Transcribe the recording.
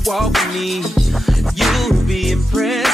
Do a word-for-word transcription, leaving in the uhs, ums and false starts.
Walk with me, you'll be impressed.